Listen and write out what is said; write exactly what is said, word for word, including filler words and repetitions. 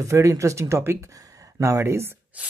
Very interesting topic nowadays.